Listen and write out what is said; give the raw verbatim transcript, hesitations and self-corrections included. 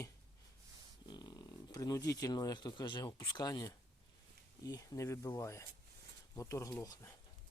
М, Принудительного, як то каже, опускання і не вибиває. Мотор глохне.